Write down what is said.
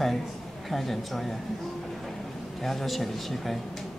看一点作业，等下就写笔记呗。